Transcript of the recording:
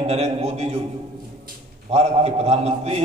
नरेंद्र मोदी जो भारत के प्रधानमंत्री।